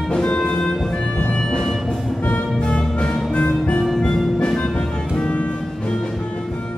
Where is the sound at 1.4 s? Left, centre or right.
Centre.